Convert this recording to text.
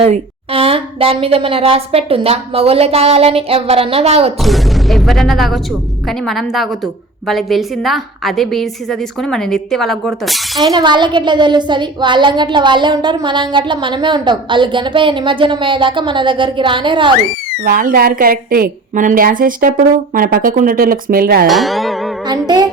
ఆ, దాని మీద ఏమైనా రాసి పెట్టుందా మగోళ్ళే తాగాలని? ఎవరన్నా తాగొచ్చు. ఎవరన్నా తాగొచ్చు, కానీ మనం తాగొద్దు. వాళ్ళకి తెలిసిందా అదే బీర్ సీసా తీసుకుని మన నెత్తి వాళ్ళకి కొడతారు. అయినా వాళ్ళకి ఎట్లా తెలుస్తుంది? వాళ్ళ అంగట్ల వాళ్ళే ఉంటారు, మన అంగట్ల మనమే ఉంటాం. వాళ్ళు గణపయ్య నిమజ్జనం అయ్యేదాకా మన దగ్గరికి రానే రారు. వాళ్ళ దారి కరెక్టే. మనం డ్యాన్స్ చేసేటప్పుడు మన పక్కకు ఉండేటోళ్ళకి స్మెల్ రాదా? అంటే?